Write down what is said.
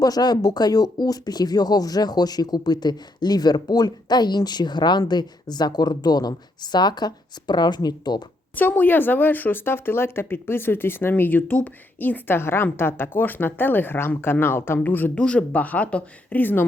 Бажаю Букайо успіхів, його вже хоче купити Ліверпуль та інші гранди за кордоном. Сака – справжній топ. В цьому я завершую. Ставте лайк та підписуйтесь на мій YouTube, Instagram та також на Telegram канал. Там дуже-дуже багато різноманітних.